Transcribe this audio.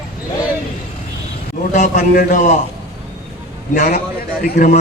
112వ జ్ఞాన కార్యక్రమాన్ని.